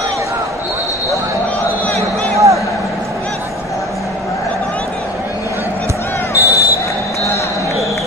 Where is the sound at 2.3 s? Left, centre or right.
Right.